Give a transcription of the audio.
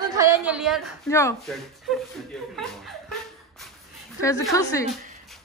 能看见你脸。你瞧，全是口水。